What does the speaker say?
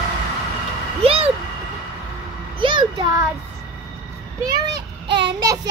You dogs, Spirit and Miss.